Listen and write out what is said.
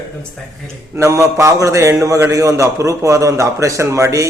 ನಮಸ್ತೆ, ಹೇಳಿ. ನಮ್ಮ ಪಾವಗಡದ ಹೆಣ್ಣು ಮಗಳಿಗೆ ಒಂದು ಅಪರೂಪವಾದ ಒಂದು ಆಪರೇಷನ್ ಮಾಡಿ.